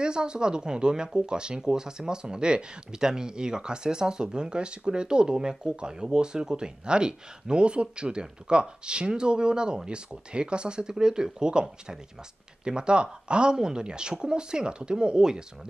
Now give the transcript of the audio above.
酸素がこの動脈硬化を進行させますので、ビタミン E が活性酸素を分解してくれると動脈硬化を予防することになり、脳卒中であるとか心臓病などのリスクを低下させてくれるという効果も期待できます。で、またアーモンドには食物繊維がとても多いですので、